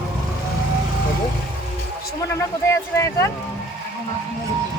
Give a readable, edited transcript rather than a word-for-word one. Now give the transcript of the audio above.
সুমন, আমরা কোথায় আছি ভাই এখন?